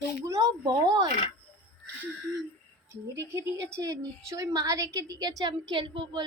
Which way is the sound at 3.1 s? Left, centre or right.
Right.